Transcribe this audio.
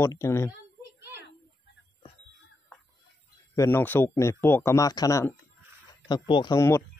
ົດຫຍັງນີ້. ເຮືອນນ້ອງສຸກນີ້ ປວກກໍມັກຂະໜາດ ທັງປວກທັງມົດ.